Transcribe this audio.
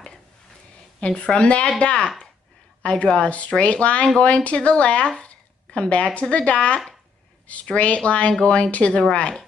And from that dot, I draw a straight line going to the left, come back to the dot, straight line going to the right.